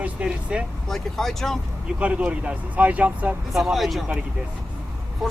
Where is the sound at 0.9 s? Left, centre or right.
Centre.